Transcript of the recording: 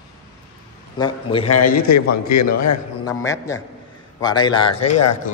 Đó, 12 với thêm phần kia nữa ha, 5 mét nha. Và đây là cái cửa.